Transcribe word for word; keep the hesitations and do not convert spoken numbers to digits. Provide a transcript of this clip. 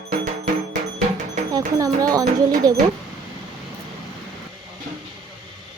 এখন আমরা অঞ্জলি দেব।